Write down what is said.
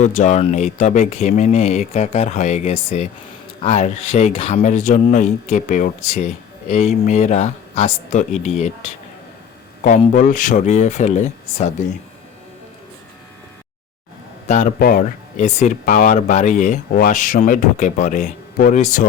জ্বর নেই, তবে ঘেমে নিয়ে একাকার হয়ে গেছে, আর সেই ঘামের জন্যই কেঁপে উঠছে। এই মেয়েরা আস্ত ইডিয়েট। কম্বল সরিয়ে ফেলে সাদি। তারপর এসির পাওয়ার বাড়িয়ে ওয়াশরুমে ঢুকে পড়ে। পরি।